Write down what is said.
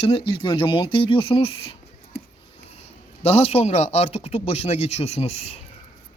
İlk önce monte ediyorsunuz. Daha sonra artı kutup başına geçiyorsunuz.